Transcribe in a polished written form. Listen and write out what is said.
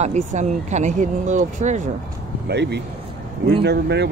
Might be some kind of hidden little treasure. Maybe. We've never been able